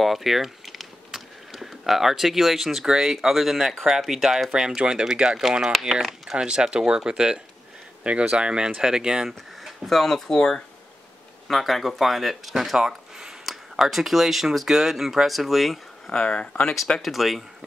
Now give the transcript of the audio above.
Off here. Articulation's great, other than that crappy diaphragm joint that we got going on here. Kind of just have to work with it. There goes Iron Man's head again. Fell on the floor. I'm not going to go find it. Just going to talk. Articulation was good, impressively, or unexpectedly.